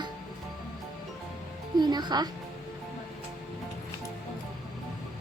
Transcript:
นี่นะคะ